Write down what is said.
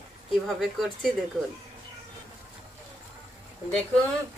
কিভাবে করছি দেখুন। দেখুন।